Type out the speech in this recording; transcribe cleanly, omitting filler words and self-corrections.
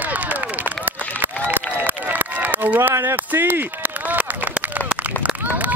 All right, FC.